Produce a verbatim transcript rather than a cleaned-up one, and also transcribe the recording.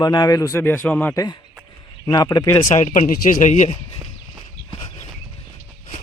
બનાવેલું છે બેસવા માટે ને આપણે પેલી સાઈડ પર નીચે જઈએ.